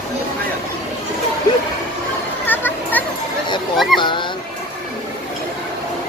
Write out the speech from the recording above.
Lepotan.